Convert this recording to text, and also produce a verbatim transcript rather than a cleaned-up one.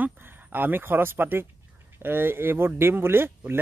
আমি খৰচ পাতি এইবোৰ দিম বুলি উল্লেখ।